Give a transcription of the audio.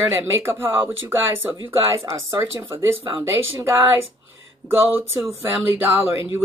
That makeup haul with you guys. So if you guys are searching for this foundation, guys, go to Family Dollar and you